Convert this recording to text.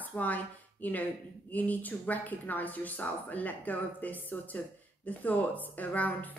Why, you know, you need to recognize yourself and let go of this sort of the thoughts around.